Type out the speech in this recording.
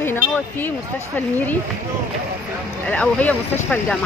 هنا هو في مستشفى الميري، أو هي مستشفى الجامعة.